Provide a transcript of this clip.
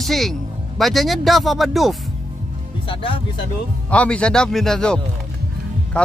Sing. Bacanya Daf apa Duf? Bisa Daf, bisa Duf. Oh, bisa Daf, bisa Duf.